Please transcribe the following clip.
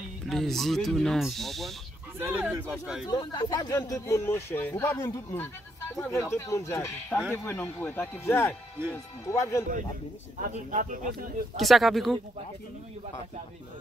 Plezi tounaj. Ou pa jwenn tout moun, monchè. Ou pa jwenn tout moun. Ou pa jwenn tout moun, Jacques. Take vre nonm pou wè, take vre. Jacques, ou pa jwenn. Kisa k ap kou?